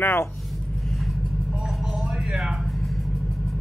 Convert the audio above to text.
Now. Oh, yeah.